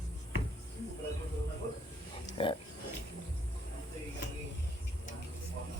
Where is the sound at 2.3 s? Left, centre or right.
Centre.